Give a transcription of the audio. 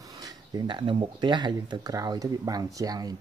យើងដាក់នៅមុខផ្ទះហើយយើងទៅក្រោយទៅវាបាំងជាងអី។